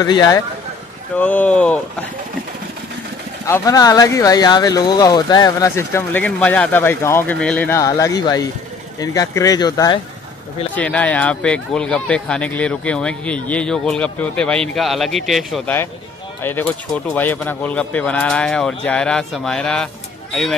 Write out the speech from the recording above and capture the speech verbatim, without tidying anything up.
दिया है। तो अपना अलग ही भाई यहाँ पे लोगों का होता है अपना सिस्टम, लेकिन मज़ा आता है भाई गांव के मेले ना, अलग ही भाई इनका क्रेज होता है। तो फिर ना यहाँ पे गोलगप्पे खाने के लिए रुके हुए हैं, क्योंकि ये जो गोलगप्पे होते हैं भाई इनका अलग ही टेस्ट होता है। और ये देखो छोटू भाई अपना गोलगप्पे बना रहा है और जायरा समायरा अभी मैं।